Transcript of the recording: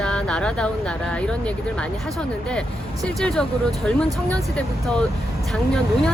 나라다운 나라 이런 얘기들 많이 하셨는데 실질적으로 젊은 청년 세대부터 장년 노년